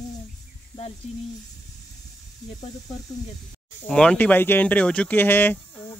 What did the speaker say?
दालचिनी हे परतून घेतलं. मोंटी भाई की एंट्री हो चुकी है.